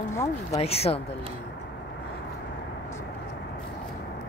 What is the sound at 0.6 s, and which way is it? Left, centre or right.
Speech, left.